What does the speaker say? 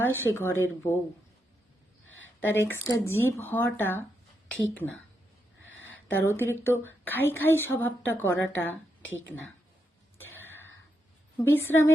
সে ঘরের বউ, তার এক্সট্রা জীব হওয়াটা ঠিক না, তার অতিরিক্ত খাই খাই স্বভাবটা করাটা ঠিক না। বিশ্রামের।